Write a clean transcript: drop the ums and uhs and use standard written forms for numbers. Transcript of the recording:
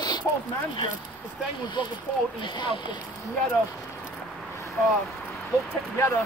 Post manager is staying with local pole in his house. He had a local.